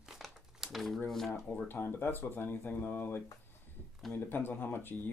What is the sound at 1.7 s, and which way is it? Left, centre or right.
Speech, left.